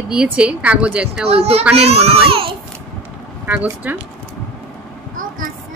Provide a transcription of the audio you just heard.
দিয়েছে কাগজ একটা, ওই দোকানের মনে হয় কাগজটা।